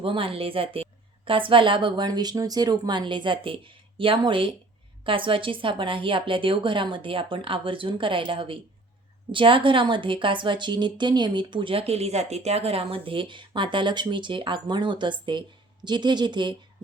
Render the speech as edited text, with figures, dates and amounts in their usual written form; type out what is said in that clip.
मानले जाते. कासवाला भगवान विष्णूचे रूप मानले जाते. यामुळे कासवाची स्थापना ही आपल्या देवघरामध्ये आपण आवर्जून करायला हवी. ज्या घरामध्ये कासवाची नित्यनियमित पूजा केली जाते त्या घरामध्ये माता लक्ष्मीचे आगमन होत असते. जिथे जिथे.